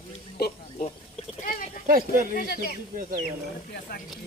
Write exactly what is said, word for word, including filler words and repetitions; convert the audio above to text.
পেঁচা গেল।